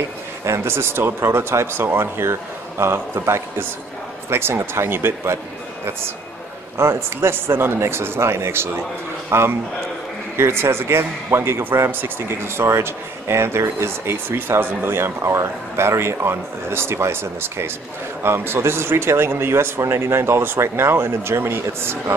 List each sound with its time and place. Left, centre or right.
0.5 s a man's voice: right
6.8 s a man's voice: right